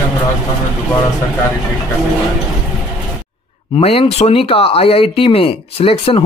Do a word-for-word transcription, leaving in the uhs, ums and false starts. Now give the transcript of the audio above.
हम राजस्थान में दोबारा सरकारी नीट करने वाले हैं। मयंक सोनी का आई I T में सिलेक्शन।